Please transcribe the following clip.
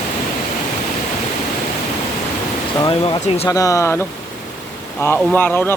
So ngayon mga katsing, sana ano, umaraw na.